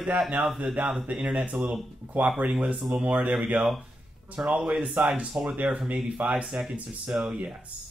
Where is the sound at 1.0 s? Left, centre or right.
Right.